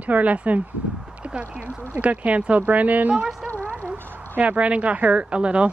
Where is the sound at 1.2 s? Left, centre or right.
Right.